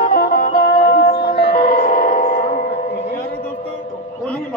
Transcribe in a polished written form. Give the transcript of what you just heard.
प्यारे दोस्तों।